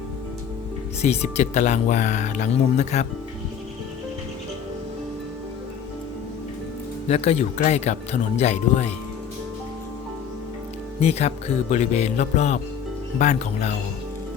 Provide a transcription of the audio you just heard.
47 ตารางวาหลังมุมนะครับ แล้วก็อยู่ใกล้กับถนนใหญ่ด้วย นี่ครับคือบริเวณรอบๆบ้านของเรา